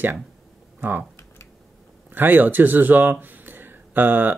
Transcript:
响啊。还有就是说，。